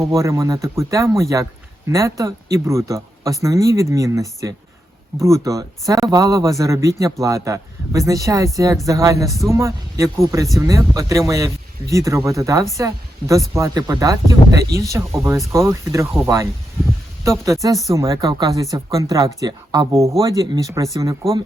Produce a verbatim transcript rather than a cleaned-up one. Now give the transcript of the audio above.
Говоримо на таку тему, як нето і бруто. Основні відмінності. Бруто – це валова заробітня плата. Визначається як загальна сума, яку працівник отримує від роботодавця до сплати податків та інших обов'язкових відрахувань. Тобто це сума, яка вказується в контракті або угоді між працівником.